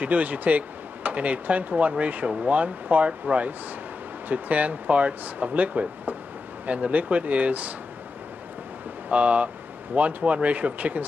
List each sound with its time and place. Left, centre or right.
0.0 s speech: right
9.1 s speech: right